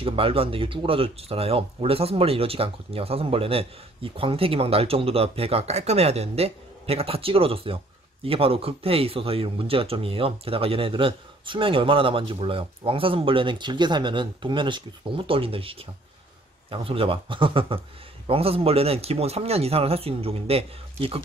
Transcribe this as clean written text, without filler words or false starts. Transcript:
지금 말도 안 되게 쭈그러졌잖아요. 원래 사슴벌레는 이러지가 않거든요. 사슴벌레는 이 광택이 막 날 정도로 배가 깔끔해야 되는데 배가 다 찌그러졌어요. 이게 바로 극태에 있어서의 문제점이에요. 게다가 얘네들은 수명이 얼마나 남았는지 몰라요. 왕사슴벌레는 길게 살면은 동면을 시켜. 너무 떨린다, 이 새끼야. 양손으로 잡아. 왕사슴벌레는 기본 3년 이상을 살 수 있는 종인데 이